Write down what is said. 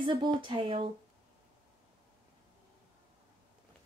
Invisible tail.